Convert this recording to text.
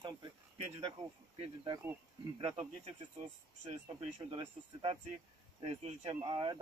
Pięć wdechów ratowniczych, przystąpiliśmy do resuscytacji z użyciem AED.